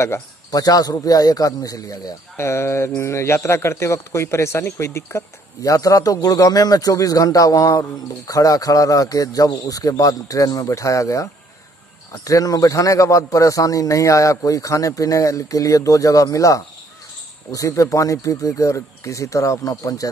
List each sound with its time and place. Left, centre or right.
0.5 s a man's voice: left
2.3 s a man's voice: left
12.3 s speech: left